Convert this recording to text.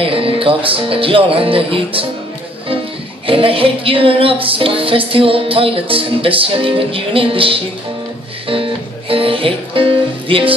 Iron cups that you all under heat. And I hate giving up for festival toilets, and especially when you need the shit. And I hate the